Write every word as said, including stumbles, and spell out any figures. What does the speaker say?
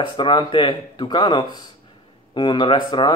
Restaurante Tucanos, un restaurante.